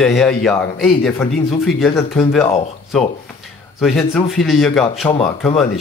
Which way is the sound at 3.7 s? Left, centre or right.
Centre.